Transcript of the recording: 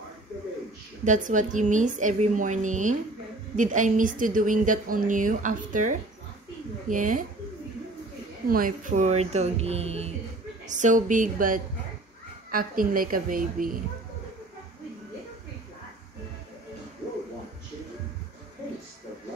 That's what you miss every morning? Did I miss to doing that on you after? Yeah? My poor doggy. So big but acting like a baby.